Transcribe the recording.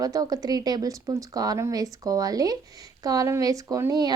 తర్వాత ఒక 3 table spoons కారం వేసుకోవాలి. కారం వేసుకొని.